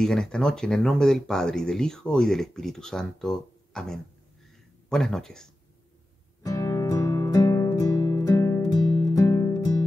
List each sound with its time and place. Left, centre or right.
0.0 s speech: centre
6.4 s music: centre